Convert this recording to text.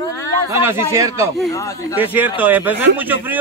No, no, sí es cierto. Sí es cierto. Empezó a hacer mucho frío.